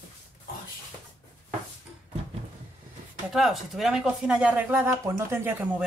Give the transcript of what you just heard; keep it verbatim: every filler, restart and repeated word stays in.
Ay. Que claro, si tuviera mi cocina ya arreglada, pues no tendría que mover.